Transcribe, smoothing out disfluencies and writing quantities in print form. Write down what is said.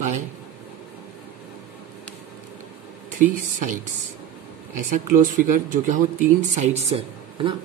By three sides, ऐसा close figure जो क्या हो तीन साइड से, है ना।